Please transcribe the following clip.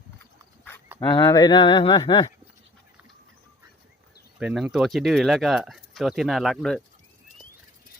มา มา ไปนะ มา มา มา เป็นทั้งตัวขี้ดื้อแล้วก็ตัวที่น่ารักด้วย